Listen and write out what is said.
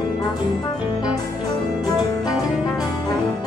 (no speech)